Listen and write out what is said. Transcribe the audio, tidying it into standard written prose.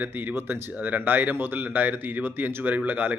2025, അത് 2000 മുതൽ 2025 വരെയുള്ള കാലഘട്ടം.